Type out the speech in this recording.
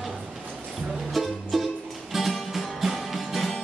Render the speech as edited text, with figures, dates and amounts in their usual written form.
(no speech)